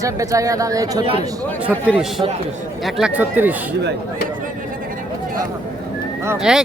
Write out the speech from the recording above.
বেচা কিনা দাম এই 36। 36, 1,36,000। এই।